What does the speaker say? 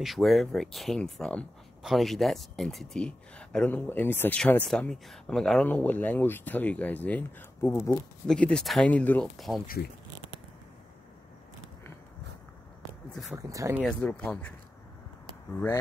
Wherever it came from, punish that entity. I don't know, and it's like trying to stop me. I'm like, I don't know what language to tell you guys in. Boo, boo, boo. Look at this tiny little palm tree. It's a fucking tiny ass little palm tree.